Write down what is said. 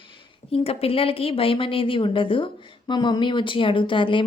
ఇంకా పిల్లలకి భయం అనేది ఉండదు. మా మమ్మీ వచ్చి అడుగుతారులే.